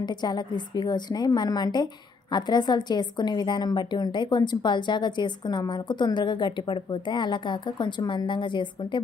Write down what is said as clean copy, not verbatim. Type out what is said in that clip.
అంటే చాలా క్రిస్పీగా వచ్చినాయి. మనం అంటే అత్రసాలు చేసుకునే విధానం బట్టి ఉంటాయి. కొంచెం పల్చాగా చేసుకున్నాం అనుకో తొందరగా గట్టి పడిపోతాయి. అలా కాక కొంచెం మందంగా చేసుకుంటే.